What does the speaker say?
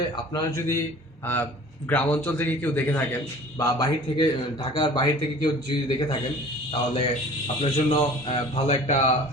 আপনারা যদি গ্রাম অঞ্চল থেকে কেউ দেখে থাকেন বা বাহির থেকে, ঢাকার বাহির থেকে কেউ যদি দেখে থাকেন, তাহলে আপনার জন্য ভালো একটা।